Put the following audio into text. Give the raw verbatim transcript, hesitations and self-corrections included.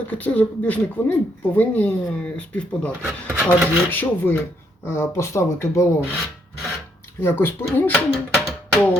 Так і цей запобіжник, вони повинні співпадати. Адже якщо ви е, поставите балон якось по-іншому, то